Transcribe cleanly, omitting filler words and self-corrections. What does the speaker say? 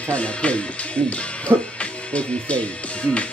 Trying to play me. What you say, G?